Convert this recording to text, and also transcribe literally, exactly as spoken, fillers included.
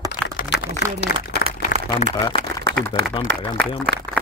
Felicitaciones. Pampa, Super Pampa campeón.